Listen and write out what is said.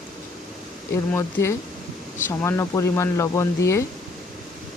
এর মধ্যে সামান্য পরিমাণ লবণ দিয়ে।